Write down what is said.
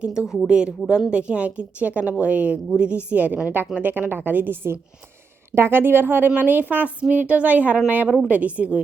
কিন্তু হুড়ের হুড়ান দেখি আই কিচ্ছি এখানে ঘুরি দিছি আর মানে ডাকনা দিয়ে এখানে ঢাকা দিয়ে দিছি। ঢাকা দিবার হরে মানে 5 মিনিটও যাই হারা নাই, আবার উল্টে দিছি গই।